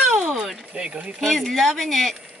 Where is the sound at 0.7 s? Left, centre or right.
Centre.